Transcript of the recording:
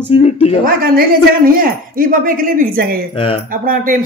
वह का नहीं ले जाएगा, नहीं है, ये बाबे के लिए बिक जाएंगे। हाँ। अपना टाइम।